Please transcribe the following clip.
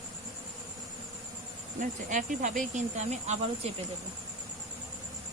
আচ্ছা, একইভাবেই কিন্তু আমি আবারও চেপে দেবো।